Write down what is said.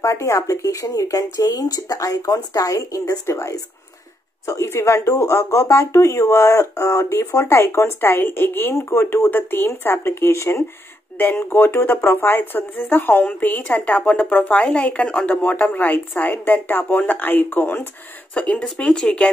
Party application, you can change the icon style in this device. So if you want to go back to your default icon style, again go to the themes application, then go to the profile. So this is the home page, and tap on the profile icon on the bottom right side, then tap on the icons. So in this page you can